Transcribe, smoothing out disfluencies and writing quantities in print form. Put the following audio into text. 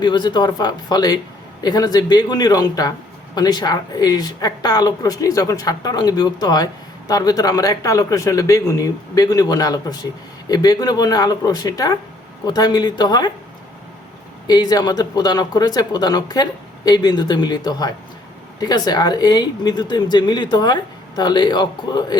বিভাজিত হওয়ার ফলে এখানে যে বেগুনি রংটা, মানে এই একটা আলোকরশ্মি যখন 7টা রঙে বিভক্ত হয়, তার ভিতরে আমার একটা আলোকরশ্মি হলো বেগুনি, বেগুনি বর্ণের আলোকরশ্মি। এই বেগুনি বর্ণের আলোকরশ্মিটা কোথায় মিলিত হয়? এই যে আমাদের প্রধান অক্ষ রয়েছে, প্রধান অক্ষের এই বিন্দুতে মিলিত হয়, ঠিক আছে। আর এই বিন্দুতে যে মিলিত হয়, তাহলে অক্ষ।